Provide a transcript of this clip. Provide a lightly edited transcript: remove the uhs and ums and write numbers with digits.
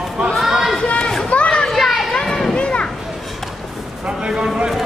Come on, Andre! Come on, Andre! Don't let him do that. Front leg, Andre.